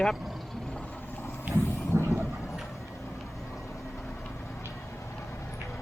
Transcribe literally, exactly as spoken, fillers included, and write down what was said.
ครับ